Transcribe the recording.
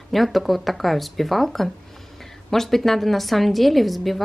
У меня вот только вот такая взбивалка. Может быть, надо на самом деле взбивать.